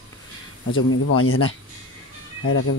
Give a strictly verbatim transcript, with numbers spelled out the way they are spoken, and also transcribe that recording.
Nó dùng những cái vòi như thế này. Hay là cái.